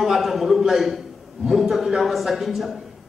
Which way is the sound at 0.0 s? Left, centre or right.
Centre.